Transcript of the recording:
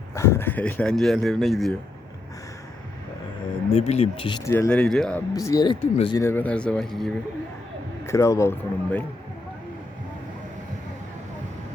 Eğlence yerlerine gidiyor. Ne bileyim, çeşitli yerlere gidiyor. Abi biz gerek duymuyoruz. Yine ben her zamanki gibi kral balkonundayım.